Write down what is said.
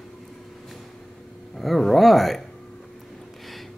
All right.